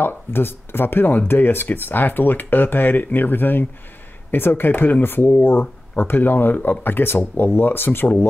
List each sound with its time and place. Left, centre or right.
0.0 s speech: left